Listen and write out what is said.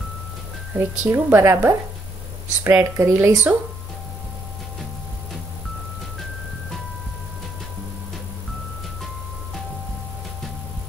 હવે ખીરું બરાબર સ્પ્રેડ કરી લઈશું.